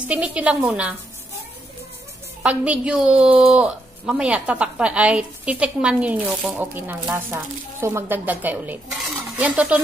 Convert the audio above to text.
Estimate nyo lang muna. Pag medyo mamaya tatakpan ay titikman niyo kung okay ng lasa. So magdagdag kayo ulit. Yan, totoo.